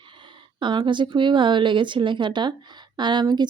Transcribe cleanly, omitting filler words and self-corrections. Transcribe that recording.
আমার কাছে খুবই ভালো লেগেছে লেখাটা। আর আমি কিছু।